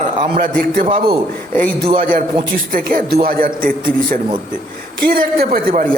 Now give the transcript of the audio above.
আমরা দেখতে পাবো এই 2025 থেকে 2033-এর মধ্যে কি দেখতে পেতে পারি?